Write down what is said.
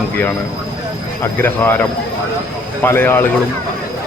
ാണ് അഗ്രഹാരം. പല ആളുകളും.